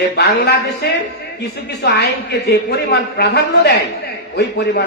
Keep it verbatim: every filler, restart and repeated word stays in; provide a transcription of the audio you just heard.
বাংলাদেশের কিছু কিছু আইনকে যে পরিমাণ প্রাধান্য দেয়, ওই পরিমাণ।